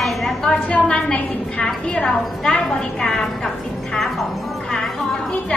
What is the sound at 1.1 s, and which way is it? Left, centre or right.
A woman's voice, left.